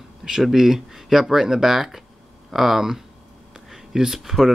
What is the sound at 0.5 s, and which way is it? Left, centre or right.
Speech, centre.